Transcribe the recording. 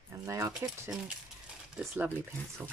And they are kept in this lovely pencil.